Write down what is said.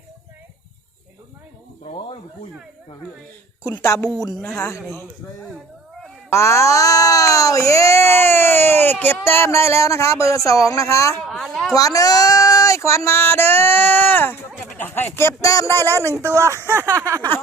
คุณตาบูนนะคะนี่ ว้าวเย้ เก็บแต้มได้แล้วนะคะ เบอร์ 2นะคะ ขวัญเอ้ยขวัญมาเด้อ เก็บแต้มได้แล้วหนึ่งตัว